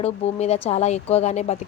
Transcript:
భూమి మీద చాలా ఎక్కువగానే బతికి.